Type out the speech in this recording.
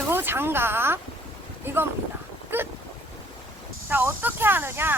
그리고 장갑 이겁니다. 끝! 자, 어떻게 하느냐?